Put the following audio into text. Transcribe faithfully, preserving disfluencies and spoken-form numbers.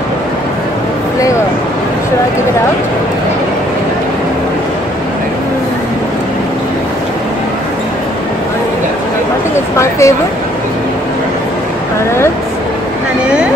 Flavor. Should I give it out? I think it's my favorite. And it's Anil.